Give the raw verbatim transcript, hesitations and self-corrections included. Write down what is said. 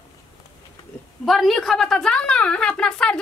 बड़ नीक हबे त जाउ न अहाँ अपना साइड।